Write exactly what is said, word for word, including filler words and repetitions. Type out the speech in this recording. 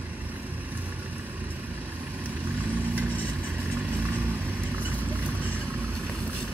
(no speech)